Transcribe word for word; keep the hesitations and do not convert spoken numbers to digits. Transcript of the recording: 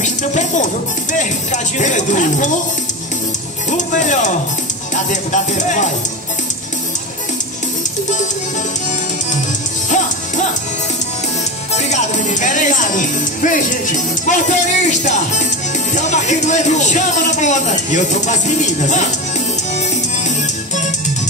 Tem um pé bom, viu? Mercadinho do Edu. Pé bom. O melhor. Dá tempo, dá tempo, vai. Obrigado, menino. Obrigado. Vem, gente. Motorista. Tamo aqui no Edu. Chama na bota. E eu tô com as meninas, hein?